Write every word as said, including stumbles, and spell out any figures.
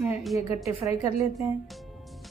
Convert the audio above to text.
ये गट्टे फ्राई कर लेते हैं।